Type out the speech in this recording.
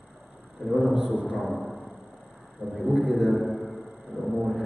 كان يقولها بسلطان. لما يقول كده الأمور.